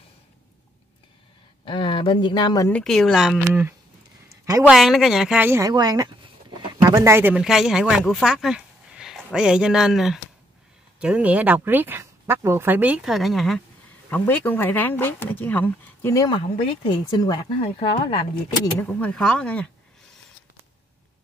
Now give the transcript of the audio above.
À, bên Việt Nam mình nó kêu là hải quan đó cả nhà, khai với hải quan đó. Mà bên đây thì mình khai với hải quan của Pháp ha. Bởi vậy cho nên chữ nghĩa đọc riết bắt buộc phải biết thôi cả nhà ha. Không biết cũng phải ráng biết nữa chứ nếu mà không biết thì sinh hoạt nó hơi khó, làm gì cái gì nó cũng hơi khó cả nhà.